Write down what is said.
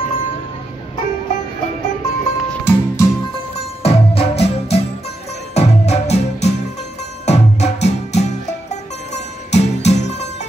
(no speech)